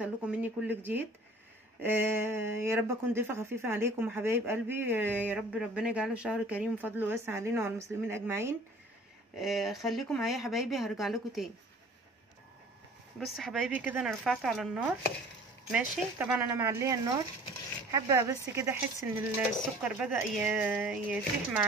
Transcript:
لكم مني كل جديد. يا رب أكون ضيفه خفيفة عليكم حبايب قلبي، يا رب ربنا يجعله شهر كريم وفضله واسع علينا وعلى المسلمين أجمعين. خليكم معايا حبايبي، هرجع لكم تاني. بصوا حبايبي كده أنا رفعته على النار، ماشي. طبعا أنا معليه النار، حابة بس كده أحس ان السكر بدأ يسيح مع.